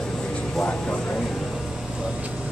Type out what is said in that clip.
Black company.